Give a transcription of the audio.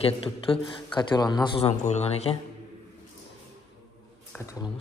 Ketib turibdi. Котёл nasos ham qo'yilgan ekan. Котёл imiz.